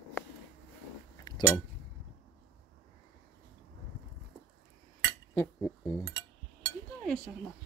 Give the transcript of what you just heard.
Co? No jeszcze chyba.